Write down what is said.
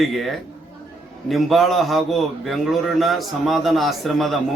ನಿಂಬಾಳ ಹಾಗೂ ಬೆಂಗಳೂರಿನ ಸಮಾಧಾನ ಆಶ್ರಮದ.